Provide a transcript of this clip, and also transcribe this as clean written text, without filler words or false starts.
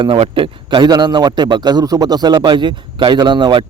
वाटते. काही जणांना वाटते बकासूरसोबत असायला पाहिजे, काही जणांना वाटते.